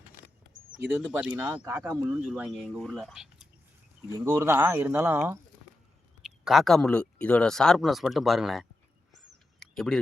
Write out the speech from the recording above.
இது வந்து பார்த்தீங்கன்னா காக்கா முள்ளுன்னு சொல்லுவாங்க எங்கள் ஊரில். இது எங்கள் ஊர் தான் இருந்தாலும் காக்கா முள். இதோட ஷார்ப்னஸ் மட்டும் பாருங்களேன் எப்படி.